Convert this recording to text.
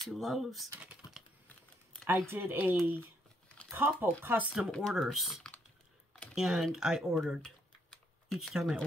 Two loaves. I did a couple custom orders, and I ordered each time I